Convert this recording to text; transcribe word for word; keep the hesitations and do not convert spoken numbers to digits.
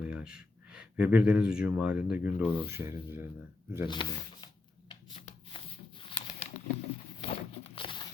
Yaş. Ve bir deniz hücumu halinde gün doğuyor şehrin üzerine, üzerinde.